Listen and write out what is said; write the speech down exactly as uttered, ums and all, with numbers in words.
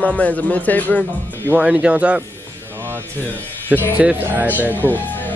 My man's a mid taper. You want anything on top? Uh, tips. Just tips? Alright, bet, cool.